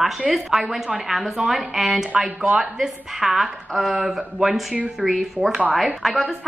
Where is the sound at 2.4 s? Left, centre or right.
Right.